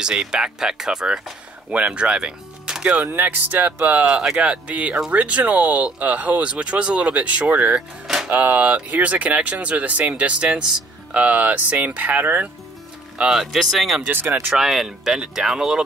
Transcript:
Use a backpack cover when I'm driving. Go next step, I got the original hose, which was a little bit shorter. Here's the connections, are the same distance, same pattern. This thing, I'm just gonna try and bend it down a little.